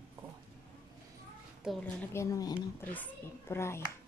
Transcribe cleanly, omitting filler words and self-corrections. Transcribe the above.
Ko. Ito, lalagyan naman ng crispy fry.